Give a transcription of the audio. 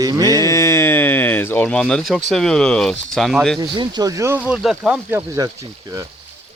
Mis. Ormanları çok seviyoruz. Sen de Ateşin çocuğu burada kamp yapacak çünkü.